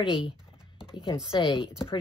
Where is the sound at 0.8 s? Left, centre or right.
Centre.